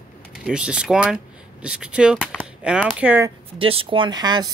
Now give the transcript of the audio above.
Here's disc 1, disc 2, and I don't care if disc 1 has